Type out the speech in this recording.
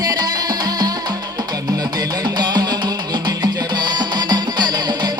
కన్న తెలంగాణ ముందు నిలిచరా. మనం కలలు.